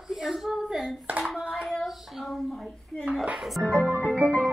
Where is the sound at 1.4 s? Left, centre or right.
Centre.